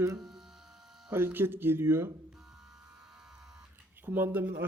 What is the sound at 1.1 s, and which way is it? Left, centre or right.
A man's voice, right.